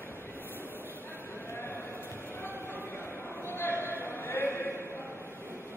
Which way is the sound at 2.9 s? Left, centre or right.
Left.